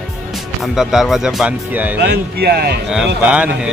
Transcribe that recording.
अंदर दरवाजा बंद किया है। बंद किया है। हाँ, बंद है।